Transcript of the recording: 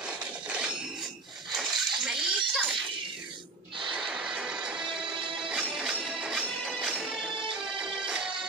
Ready, go!